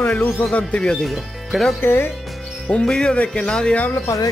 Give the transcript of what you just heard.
El uso de antibióticos. Creo que es un vídeo de que nadie habla, parece.